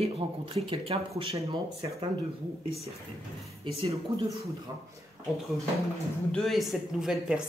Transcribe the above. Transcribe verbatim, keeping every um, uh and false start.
Rencontrer quelqu'un prochainement, certains de vous et certaines. Et c'est le coup de foudre, hein, entre vous, vous deux et cette nouvelle personne.